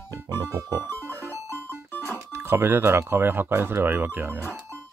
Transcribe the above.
で、今度ここ。壁出たら壁破壊すればいいわけやね。